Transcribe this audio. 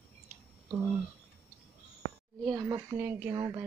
चलिए हम अपने गेहूँ।